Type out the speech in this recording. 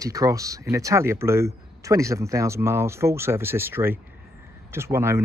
Cross in Italia Blue, 27,000 miles, full service history, just one owner.